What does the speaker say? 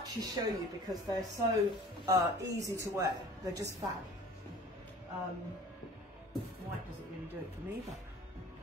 Actually show you because they're so easy to wear. They're just fab. White doesn't really do it for me, but.